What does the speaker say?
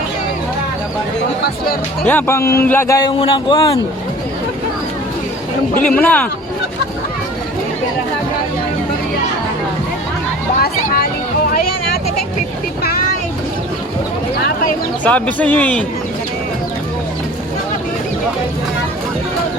Paswerte. Yan, pang lagayan mo na ang kuwan. Bili mo na. Baka sakaling, oh, ayan, Ate Bec, 55. Abay mo. Sabi sa iyo eh.